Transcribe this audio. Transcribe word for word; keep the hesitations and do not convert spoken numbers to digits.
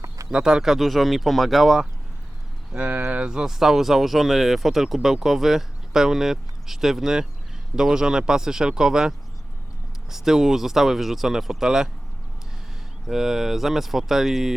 Natalka dużo mi pomagała. E, Został założony fotel kubełkowy, pełny, sztywny, dołożone pasy szelkowe. Z tyłu zostały wyrzucone fotele. E, Zamiast foteli.